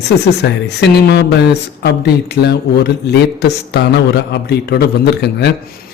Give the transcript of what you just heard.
Sorry cinema bus அப்டேட்டில் ஒரு லேட்டஸ்டான ஒரு அப்டேட்டோட வந்திருக்குங்க.